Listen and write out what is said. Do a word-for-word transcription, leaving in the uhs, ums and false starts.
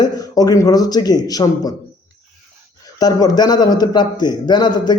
অগ্রিম খরচ হচ্ছে কি সম্পদ। তারপর দেনাদার হতে প্রাপ্তি, দেনাদার থেকে।